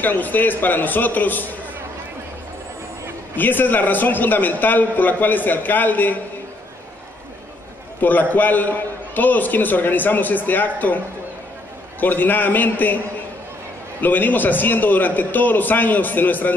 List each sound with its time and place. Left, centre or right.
0.0 s a man's voice: left
3.3 s a man's voice: left
8.0 s a man's voice: left
12.0 s a man's voice: left
14.0 s a man's voice: left